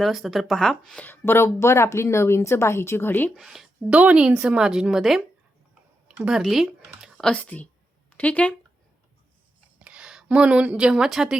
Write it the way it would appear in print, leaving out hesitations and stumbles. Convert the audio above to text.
असतं तर पहा, बरोबर आपली 9 इंच बाहीची घडी 2 इंच मार्जिनमध्ये भरली असती. ठीक आहे. म्हणून जेव्हा छाती